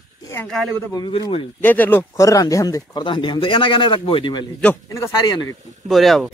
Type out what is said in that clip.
এই এংকা হ'লে গোটেই বমি কৰি মৰিম। দে দে লো, ঘৰত ৰান্ধি খাম দে। ঘৰত ৰান্ধি খাম দে, এনেকে এনে তাক বহি দিম। যো। এনেকুৱা চাৰি আনি। বঢ়িয়া হ'ব।